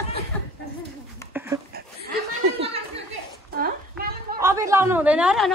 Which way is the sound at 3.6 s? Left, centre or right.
Right.